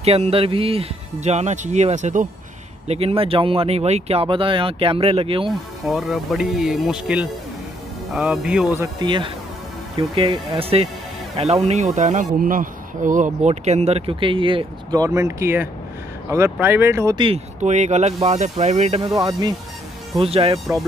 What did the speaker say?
के अंदर भी जाना चाहिए वैसे तो, लेकिन मैं जाऊंगा नहीं भाई, क्या पता यहाँ कैमरे लगे हों और बड़ी मुश्किल भी हो सकती है, क्योंकि ऐसे अलाउ नहीं होता है ना घूमना बोट के अंदर, क्योंकि ये गवर्नमेंट की है। अगर प्राइवेट होती तो एक अलग बात है, प्राइवेट में तो आदमी घुस जाए, प्रॉब्लम।